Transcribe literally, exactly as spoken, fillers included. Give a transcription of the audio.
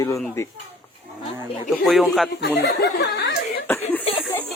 Lundi. Ayan, ito po yung Katmon.